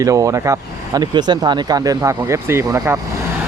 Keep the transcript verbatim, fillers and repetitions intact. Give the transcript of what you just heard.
โลนะครับ อันนี้คือเส้นทางในการเดินทางของ FC ผมนะครับ